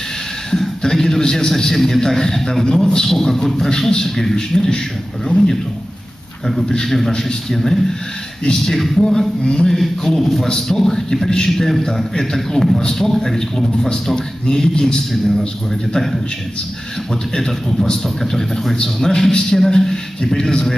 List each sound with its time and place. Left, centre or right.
0.5 s a man's voice: centre
6.7 s a man's voice: centre
7.5 s a man's voice: centre
9.4 s a man's voice: centre
9.7 s a man's voice: centre
17.4 s a man's voice: centre